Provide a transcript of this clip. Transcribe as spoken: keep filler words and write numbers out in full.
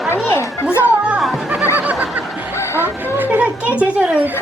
아니, 무서워. 어? 그래서 깨 제조를.